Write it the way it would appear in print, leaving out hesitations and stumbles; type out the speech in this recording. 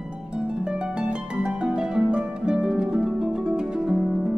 (no speech)